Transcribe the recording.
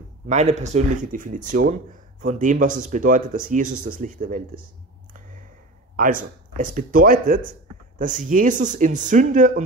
Meine persönliche Definition von dem, was es bedeutet, dass Jesus das Licht der Welt ist. Also, es bedeutet, dass Jesus in Sünde und